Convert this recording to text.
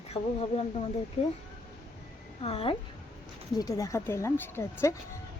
দেখাবো ভাবলাম তোমাদেরকে। আর যেটা দেখাতে এলাম সেটা হচ্ছে